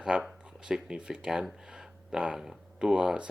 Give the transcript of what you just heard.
ครับ significant ตัว